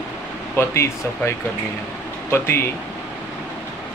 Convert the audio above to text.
पति सफाई कर्मी है। पति।